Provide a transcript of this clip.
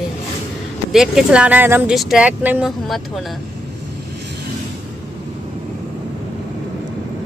देख के चलाना है, एकदम डिस्ट्रैक्ट नहीं मत होना।